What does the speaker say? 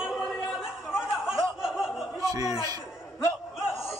Sheesh.